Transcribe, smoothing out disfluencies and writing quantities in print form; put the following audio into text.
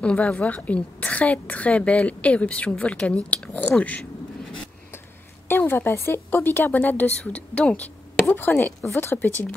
On va avoir une très très belle éruption volcanique rouge. Et on va passer au bicarbonate de soude. Donc, vous prenez votre petite